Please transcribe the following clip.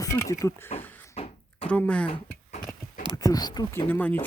Суті, тут, кроме цю штуки, нема нічого.